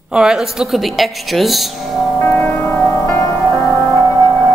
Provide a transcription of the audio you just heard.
Alright, let's look at the extras.